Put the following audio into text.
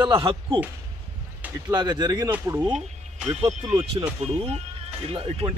హక్కు ఇట్లాగా జరిగినప్పుడు, విపత్తులు వచ్చినప్పుడు, ఇలా ఇటువంటి.